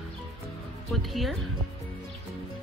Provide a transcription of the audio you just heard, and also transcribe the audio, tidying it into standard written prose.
Put here.